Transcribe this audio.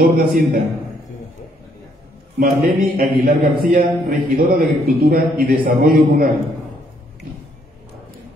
De Hacienda. Marlene Aguilar García, regidora de Agricultura y Desarrollo Rural.